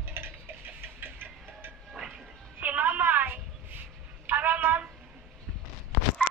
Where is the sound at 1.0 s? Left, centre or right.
Right.